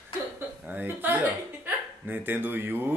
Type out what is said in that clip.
Aí aqui, ó. Nintendo Wii U.